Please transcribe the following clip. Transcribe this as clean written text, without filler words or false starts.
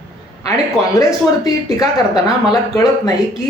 आणि काँग्रेसवरती टीका करताना मला कळत नाही की.